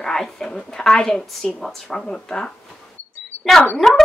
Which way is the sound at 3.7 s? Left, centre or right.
Centre.